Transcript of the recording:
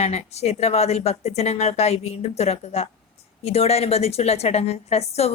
ക്ഷേത്രവാതിൽ ഭക്തജനങ്ങൾക്കായി വീണ്ടും തുറക്കുക. ഇതോടനുബന്ധിച്ചുള്ള ചടങ്ങ് ഹ്രസ്വ.